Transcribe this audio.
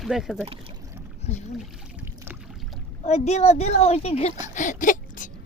দেখা যাক। ওই দিল দিল, ওই।